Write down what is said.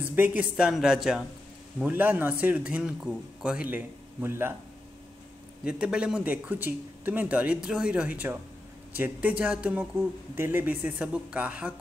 Uzbekistan ରାଜା ମୁଲ୍ଲା ନସିରୁଦ୍ଦିନଙ୍କୁ କହିଲେ, ମୁଲ୍ଲା, ଯେତେବେଳେ ମୁଁ ଦେଖୁଛି ତୁମେ ଦରିଦ୍ର ହୋଇ ରହିଛ, ଯେତେ ଯାହା ତୁମକୁ ଦେଲେ ବି ସେସବୁ କାହାକୁ।